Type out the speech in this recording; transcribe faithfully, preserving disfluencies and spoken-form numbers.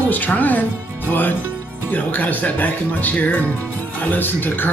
I was trying, but, you know, kind of sat back in my chair and I listened to